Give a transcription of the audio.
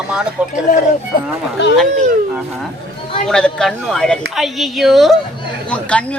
கொடுத்திருக்கிறேன். ஆமா. அன்பே, உனது கண்ணும் அழகு. ஐயோ, உன் கண்ணில்.